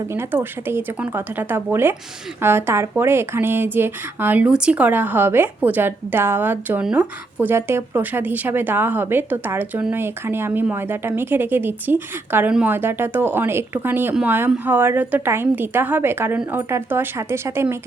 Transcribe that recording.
কিনা। তো ওর সাথে কিছুক্ষণ কথা টথা বলে তারপরে এখানে যে লুচি করা হবে পূজা দেওয়ার জন্য, পূজাতে প্রসাদ হিসাবে দেওয়া হবে, তো তার জন্য এখানে আমি ময়দাটা মেখে রেখে দিচ্ছি। কারণ ময়দাটা তো অনেক একটুখানি ময়াম হওয়ারও তো টাইম দিতে হবে, কারণ ওটার তো আর সাথে সাথে মেখে।